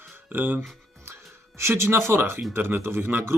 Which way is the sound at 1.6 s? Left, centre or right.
Right.